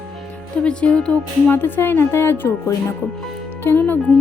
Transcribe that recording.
তবে যেহেতু ও ঘুমাতে চায় না, তাই আর জোর করি না কো, কেননা ঘুম।